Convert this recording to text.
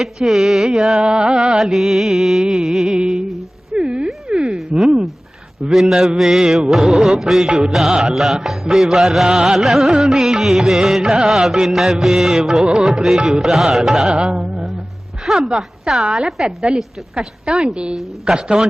చేయాలి. వినవే ఓ ప్రియురాల వివరాలన్నీ ఈ వేళ, వినవే ఓ ప్రియురాల. అబ్బా, చాలా పెద్ద లిస్టు, కష్టం అండి. కష్టం.